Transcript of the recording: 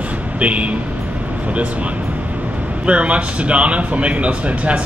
Theme for this one. Very much to Donna for making those fantastic.